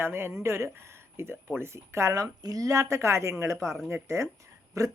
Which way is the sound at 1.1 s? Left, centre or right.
Right.